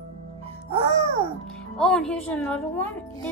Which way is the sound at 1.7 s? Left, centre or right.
Centre.